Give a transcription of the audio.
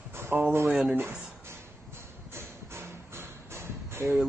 All the way underneath. Very